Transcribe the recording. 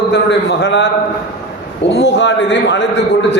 தன்னுடைய மகளார் உம்மு ஹாலிதையும் அழைத்துக் கொண்டு.